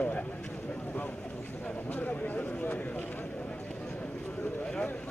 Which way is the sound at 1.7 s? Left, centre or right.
Left.